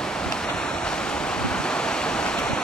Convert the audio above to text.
(no speech)